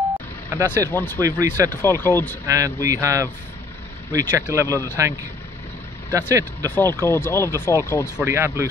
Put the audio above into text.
And that's it. Once we've reset the fault codes and we have rechecked the level of the tank, that's it. The fault codes, all of the fault codes for the AdBlue